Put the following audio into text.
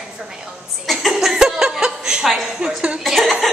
For my own safety. So, Quite important. Yes.